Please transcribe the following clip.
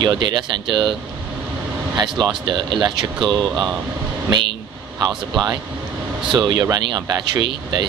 Your data center has lost the electrical main power supply, so you're running on battery that